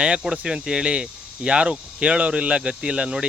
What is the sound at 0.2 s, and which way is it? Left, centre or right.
Speech, centre.